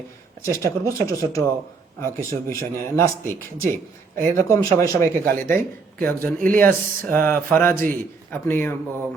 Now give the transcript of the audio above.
চেষ্টা করব ছোট ছোট কিছু বিষয় নিয়ে। নাস্তিক, জি, এরকম সবাই সবাইকে গালি দেয়। কেউ একজন ইলিয়াস ফারাজি, আপনি।